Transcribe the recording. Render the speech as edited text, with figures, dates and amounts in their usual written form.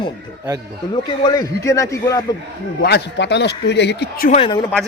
মধ্যে। একদম। তো লোকে বলে হিটে নাকি গোলাপ গাছ পাতা নষ্ট হয়ে যায়, কিচ্ছু হয় না, কোনো বাজে।